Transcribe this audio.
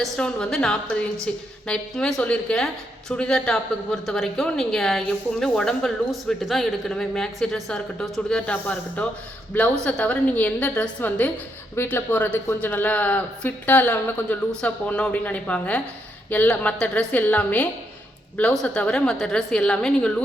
Chest round வந்து 40 inch. நான் எப்பவுமே சொல்லியிருக்கேன், சுடிதார் டாப்புக்கு பொறுத்த வரைக்கும் நீங்கள் எப்பவுமே உடம்ப லூஸ் விட்டு தான் எடுக்கணுமே. மேக்ஸி ட்ரெஸ்ஸாக இருக்கட்டும், சுடிதார் டாப்பாக இருக்கட்டும், ப்ளவுஸை தவிர நீங்கள் எந்த ட்ரெஸ் வந்து வீட்டில் போடுறது கொஞ்சம் நல்லா ஃபிட்டாக இல்லாமல் கொஞ்சம் லூஸாக போடணும் அப்படின்னு நினைப்பாங்க. மற்ற ட்ரெஸ் எல்லாமே ப்ளவுஸை தவிர மற்ற ட்ரெஸ் எல்லாமே நீங்கள் லூஸ்.